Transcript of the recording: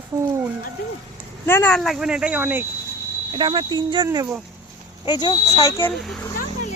ফুল। না না, আর লাগবে না, এটাই অনেক। এটা আমরা তিনজন নেব। এই যে সাইকেল।